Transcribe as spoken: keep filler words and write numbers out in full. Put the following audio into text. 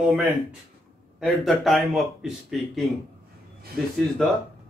Moment at the time of speaking. This is the